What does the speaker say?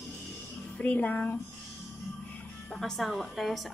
Free lang. Baka sawa tayo sa